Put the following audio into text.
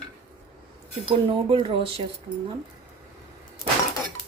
ఇప్పుడు నూగులు రోస్ట్ చేసుకుందాం.